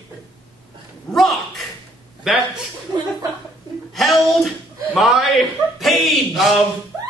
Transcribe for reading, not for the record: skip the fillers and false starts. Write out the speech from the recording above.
Rock that held my page of.